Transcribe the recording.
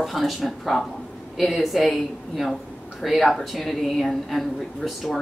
Punishment problem. It is a, create opportunity and restore.